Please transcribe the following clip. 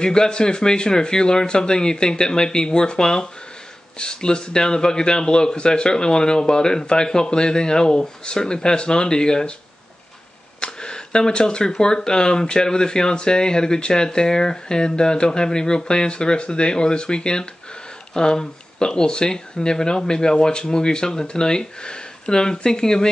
If you've got some information or if you learned something you think that might be worthwhile, just list it down in the bucket down below, because I certainly want to know about it. And if I come up with anything, I will certainly pass it on to you guys. Not much else to report. Chatted with the fiance, had a good chat there, and don't have any real plans for the rest of the day or this weekend. But we'll see. You never know. Maybe I'll watch a movie or something tonight. And I'm thinking of